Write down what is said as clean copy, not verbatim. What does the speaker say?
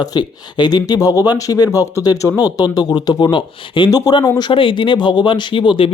এই দিনটি ভগবান শিবের ভক্তদের জন্য অত্যন্ত গুরুত্বপূর্ণ। হিন্দু পুরাণ অনুসারে এই দিনে ভগবান শিব ও দেবী।